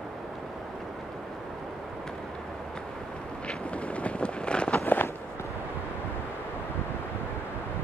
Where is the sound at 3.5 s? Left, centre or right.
Left.